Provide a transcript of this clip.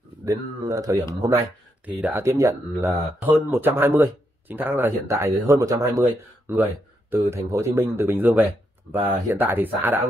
Đến thời điểm hôm nay thì đã tiếp nhận là hơn 120, chính xác là hiện tại hơn 120 người từ thành phố Hồ Chí Minh, từ Bình Dương về. Và hiện tại thì xã đã